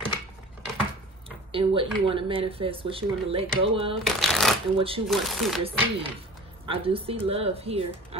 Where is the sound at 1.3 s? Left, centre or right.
Centre.